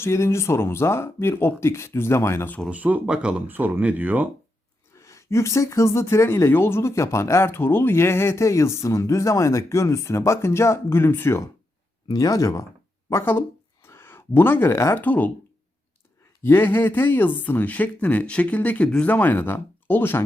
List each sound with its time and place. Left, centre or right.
0.0 s speech: left
2.6 s speech: centre
3.4 s speech: right
4.9 s speech: left
12.0 s speech: left
13.1 s speech: left
13.8 s a sound: left
15.0 s speech: left
16.4 s speech: left